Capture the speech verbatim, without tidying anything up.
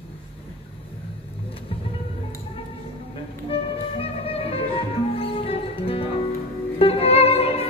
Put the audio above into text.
(no speech)